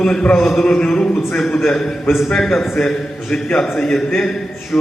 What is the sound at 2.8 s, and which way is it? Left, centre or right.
A man's voice, centre.